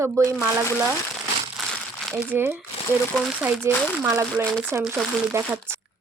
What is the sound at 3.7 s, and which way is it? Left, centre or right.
Speech, right.